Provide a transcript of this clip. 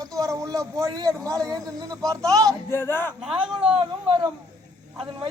வர உள்ள போய் அது மேல எழுந்து நின்று பார்த்தா அதேதான். நாகலோகம் வரும். அதன்.